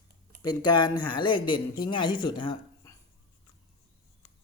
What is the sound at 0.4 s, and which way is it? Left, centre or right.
Speech, centre.